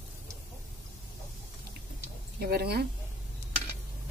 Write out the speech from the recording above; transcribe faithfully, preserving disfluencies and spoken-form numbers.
இங்க பாருங்க.